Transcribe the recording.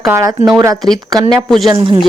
काळात नवरात्रीत कन्यापूजन म्हणजे.